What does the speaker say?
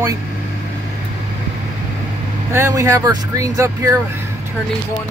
And we have our screens up here. Turn these on.